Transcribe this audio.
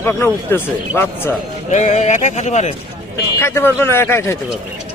পাখনা উঠতেছে বাচ্চা। একা খেতে পারে? খাইতে পারবে না, একাই খাইতে পারবে।